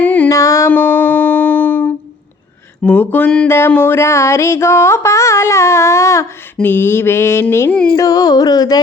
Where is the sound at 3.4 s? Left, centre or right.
Left.